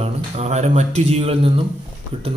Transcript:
ആഹാരം മറ്റു ജീവികളിൽ നിന്നും കിട്ടുന്ന.